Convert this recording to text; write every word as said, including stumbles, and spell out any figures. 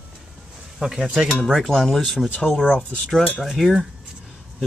Okay, I've taken the brake line loose from its holder off the strut right here.